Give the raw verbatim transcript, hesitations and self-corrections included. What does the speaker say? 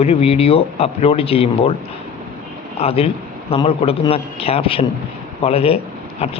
ഒരു video upload ചെയ്യുമ്പോൾ അതിൽ നമ്മൾ കൊടുക്കുന്ന ക്യാപ്ഷൻ വളരെ.